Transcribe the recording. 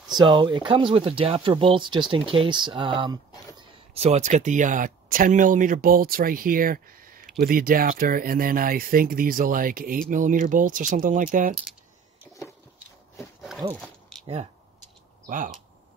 So it comes with adapter bolts just in case. So it's got the 10 millimeter bolts right here with the adapter, and then I think these are like 8 millimeter bolts or something like that. Oh, yeah. Wow.